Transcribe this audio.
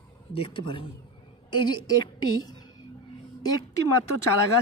দেখতে পারেন। এই যে একটি মাত্র চারা গাছ।